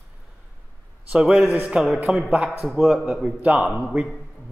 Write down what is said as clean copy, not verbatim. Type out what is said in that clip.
So where does this come? Coming back to work that we've done, we